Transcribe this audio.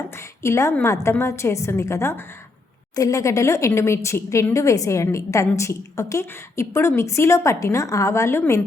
ఇలా మా అత్తమ్మ చేస్తుంది కదా, తెల్లగడ్డలు ఎండుమిర్చి రెండు వేసేయండి దంచి. ఓకే, ఇప్పుడు మిక్సీలో పట్టిన ఆవాలు.